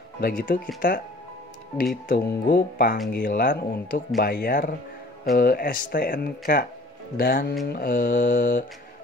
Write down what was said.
Udah gitu kita ditunggu panggilan untuk bayar STNK dan.